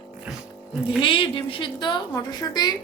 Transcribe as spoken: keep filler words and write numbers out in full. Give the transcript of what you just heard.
ঘি, ডিম সিদ্ধ, মটরশুঁটি।